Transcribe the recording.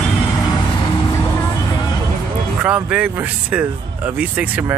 Crown Vic versus a V6 Camaro.